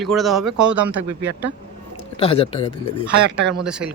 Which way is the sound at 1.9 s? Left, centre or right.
Centre.